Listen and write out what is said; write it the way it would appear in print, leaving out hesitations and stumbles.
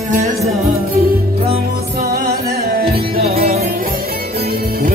Ramûsaneka.